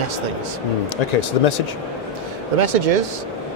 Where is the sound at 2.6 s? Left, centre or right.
Right.